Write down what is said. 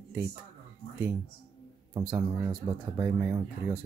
Tate thing from somewhere else, but by my own curiosity.